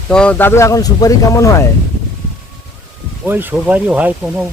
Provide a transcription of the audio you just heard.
তো দাদু, এখন সুপারি কেমন হয়? ওই সুপারি হয় কোনো।